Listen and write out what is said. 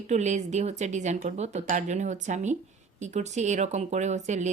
একটু লেস দিয়ে হচ্ছে ডিজাইন করব। তো তার জন্য হচ্ছে আমি কি করছি, এরকম করে হচ্ছে।